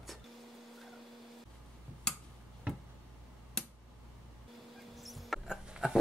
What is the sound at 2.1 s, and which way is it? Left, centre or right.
Tick-tock, centre.